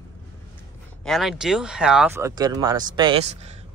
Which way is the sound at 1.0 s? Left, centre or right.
Centre.